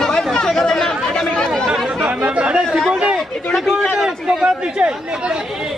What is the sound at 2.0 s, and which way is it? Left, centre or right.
Chatter, right.